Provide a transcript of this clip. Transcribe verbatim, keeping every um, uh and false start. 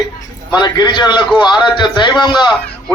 మన గిరిజనులకు ఆరాధ్య దైవంగా.